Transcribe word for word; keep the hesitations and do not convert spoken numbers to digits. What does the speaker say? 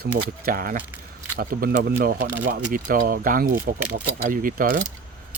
Semua pecah lah. Lepas tu benda-benda hak nak buat kita ganggu pokok-pokok kayu kita tu.